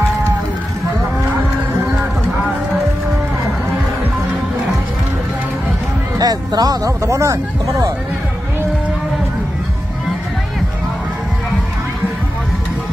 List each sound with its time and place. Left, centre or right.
6.1 s speech: right